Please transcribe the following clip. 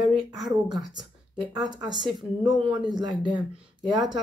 Very arrogant. They act as if no one is like them. They act.